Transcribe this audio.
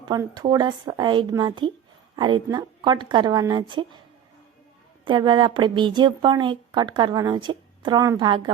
પણ થોડા સાઈડમાંથી આ રીતના કટ કરવાના છે. ત્યારબાદ આપણે બીજો પણ એક કટ કરવાનો છે. ત્રણ ભાગ.